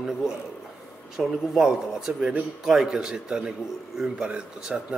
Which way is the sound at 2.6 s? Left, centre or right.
Centre.